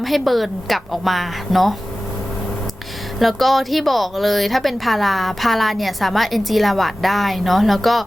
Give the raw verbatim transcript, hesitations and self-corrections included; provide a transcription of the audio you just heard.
ให้ burn กลับออกมาเนาะ แล้วก็ที่บอกเลยถ้าเป็นพาราพาราเนี่ยสามารถ N G lavage ได้เนาะแล้วก็